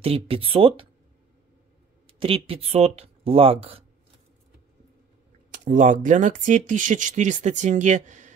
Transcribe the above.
3500. 3500. Лак. Лак для ногтей 1400 тенге.